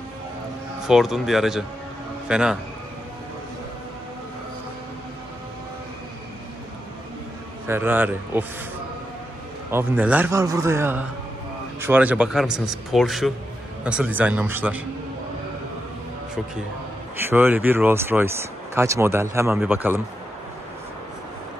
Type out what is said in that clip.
Ford'un bir aracı. Fena. Ferrari. Of. Abi neler var burada ya. Şu araca bakar mısınız? Porsche'u nasıl dizaynlamışlar. Çok iyi. Şöyle bir Rolls Royce. Kaç model? Hemen bir bakalım.